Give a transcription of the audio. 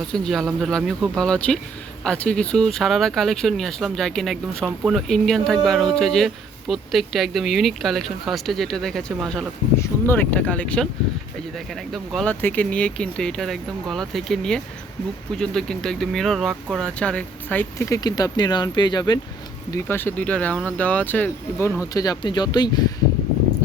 আছেন? জি আলহামদুলিল্লাহ, আমিও খুব ভালো আছি। আজকে কিছু সারারা কালেকশন নিয়ে আসলাম, যা কিনা একদম সম্পূর্ণ ইন্ডিয়ান থাকবে। আর হচ্ছে যে প্রত্যেকটা একদম ইউনিক কালেকশন। ফার্স্টে যেটা দেখাচ্ছে মাশাআল্লাহ খুব সুন্দর একটা কালেকশন। এই যে দেখেন একদম গলা থেকে নিয়ে কিন্তু এটার একদম গলা থেকে নিয়ে বুক পর্যন্ত কিন্তু একদম মিরর ওয়ার্ক করা আছে। আর সাইড থেকে কিন্তু আপনি রাউন্ড পেয়ে যাবেন, দুই পাশে দুইটা রাউন্ড দেওয়া আছে। এবং হচ্ছে যে আপনি যতই